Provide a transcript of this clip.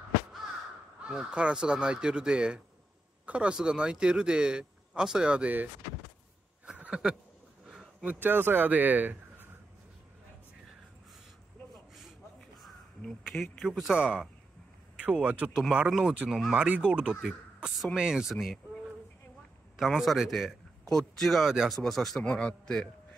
もうカラスが鳴いてるで。カラスが鳴いてるで。朝やで。むっちゃ朝やで。結局さ、今日はちょっと丸の内のマリーゴールドっていうクソメンスに騙されて、こっち側で遊ばさせてもらって。